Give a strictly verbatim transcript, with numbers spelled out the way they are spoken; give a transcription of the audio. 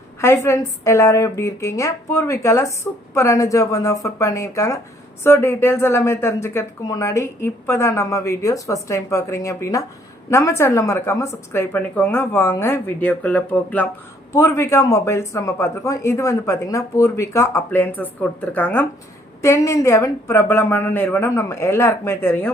Hi friends, எல்லாரும் எப்படி இருக்கீங்க? பூர்விகால சூப்பரான ஜாப் வந்து ஆஃபர் பண்ணியிருக்காங்க. ஸோ டீட்டெயில்ஸ் எல்லாமே தெரிஞ்சுக்கிறதுக்கு முன்னாடி இப்போ தான் நம்ம videos first time பார்க்குறீங்க அப்படின்னா நம்ம சேனலை மறக்காமல் சப்ஸ்கிரைப் பண்ணிக்கோங்க. வாங்க, வீடியோக்குள்ளே போகலாம். பூர்விகா மொபைல்ஸ் நம்ம பார்த்துருக்கோம். இது வந்து பார்த்தீங்கன்னா பூர்விகா அப்ளையன்சஸ் கொடுத்துருக்காங்க. தென்னிந்தியாவின் பிரபலமான நிறுவனம், நம்ம எல்லாருக்குமே தெரியும்.